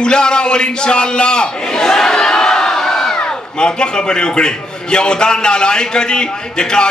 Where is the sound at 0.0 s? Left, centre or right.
Left.